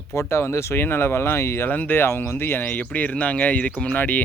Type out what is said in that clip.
போட்டால் வந்து சுயநலவெல்லாம் இழந்து அவங்க வந்து எப்படி இருந்தாங்க இதுக்கு முன்னாடி.